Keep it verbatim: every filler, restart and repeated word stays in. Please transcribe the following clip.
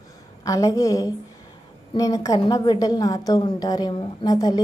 అలాగే నేను కన్న బిడ్డలు నాతో ఉంటారేమో, నా తల్లి.